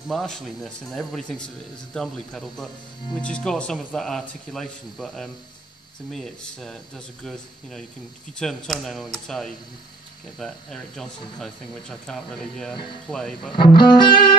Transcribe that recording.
Marshalliness, and everybody thinks of it as a Dumbly pedal, but which has got some of that articulation. But to me, it's does a good, you know, you can, if you turn the tone down on the guitar, you can get that Eric Johnson kind of thing, which I can't really play, but.